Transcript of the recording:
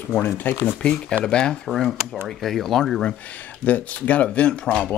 Morning, taking a peek at a bathroom, I'm sorry, a laundry room that's got a vent problem.